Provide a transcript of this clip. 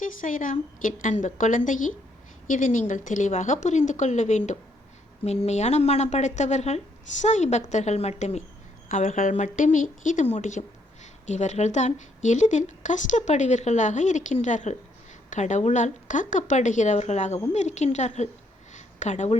ஜெய் சாய்ராம். என் அன்பு குழந்தையே, இதை நீங்கள் தெளிவாக புரிந்து கொள்ள வேண்டும். மென்மையான மனம் படைத்தவர்கள் சாய் பக்தர்கள் மட்டுமே. அவர்கள் மட்டுமே இது முடியும். இவர்கள்தான் எளிதில் கஷ்டப்படுவர்களாக இருக்கின்றார்கள். கடவுளால் காக்கப்படுகிறவர்களாகவும் இருக்கின்றார்கள். கடவுள்.